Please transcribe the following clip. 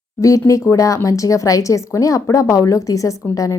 వీటిని కూడా మంచిగా ఫ్రై చేసుకుని అప్పుడు ఆ బౌల్లోకి తీసేసుకుంటానండి.